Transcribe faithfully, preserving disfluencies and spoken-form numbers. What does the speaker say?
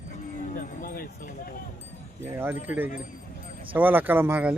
हे अलीकडे इकडे सव्वा लाखाला महागाले.